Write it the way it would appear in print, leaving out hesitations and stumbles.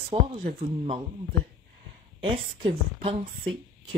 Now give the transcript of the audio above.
Soir, je vous demande, est-ce que vous pensez que